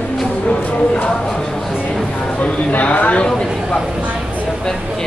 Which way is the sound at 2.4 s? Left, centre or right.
Left.